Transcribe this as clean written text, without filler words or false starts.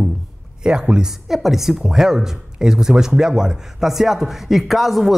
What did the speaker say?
Hércules é parecido com Harold? É isso que você vai descobrir agora, tá certo? E caso